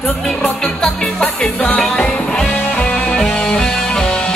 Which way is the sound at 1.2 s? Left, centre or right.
Left.